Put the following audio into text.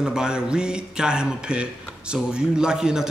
In the bio. Reed got him a pair. So if you lucky enough to